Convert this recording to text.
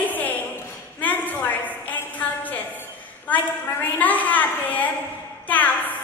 Amazing mentors and coaches like Marina Habib, Douse,